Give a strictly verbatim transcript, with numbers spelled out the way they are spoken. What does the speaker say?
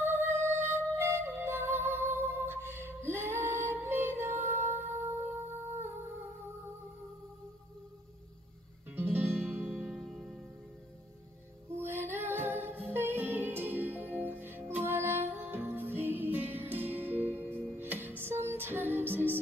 Let me know, let me know. When I feel what I feel, sometimes it's